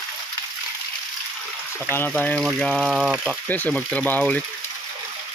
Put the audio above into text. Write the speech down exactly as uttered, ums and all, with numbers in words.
Saka na tayo mag-practice o magtrabaho ulit.